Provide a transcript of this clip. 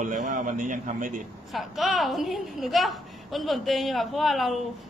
เลยว่าวันนี้ยังทำไม่ดี ค่ะ ก็วันนี้หนูก็บ่นตัวเองอยู่ค่ะเพราะว่าเรา